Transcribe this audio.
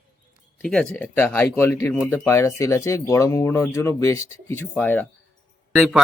ঠিক আছে, একটা হাই কোয়ালিটির মধ্যে পায়রা সেল আছে, গরম উড়ানোর জন্য বেস্ট কিছু পায়রা। এই।